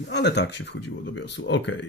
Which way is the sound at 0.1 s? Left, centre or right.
Left.